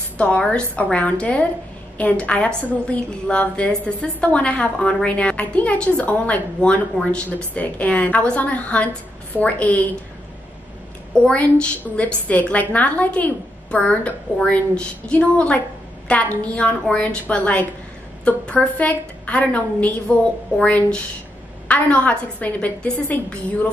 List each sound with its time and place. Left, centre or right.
0.2 s a woman's voice: centre
11.3 s a woman's voice: centre